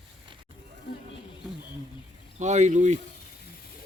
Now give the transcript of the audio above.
Ai lui.